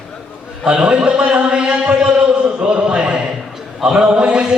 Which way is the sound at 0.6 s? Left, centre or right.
Right.